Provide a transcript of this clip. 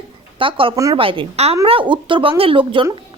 তা কল্পনার বাইরে। আমরা উত্তরবঙ্গের লোকজন।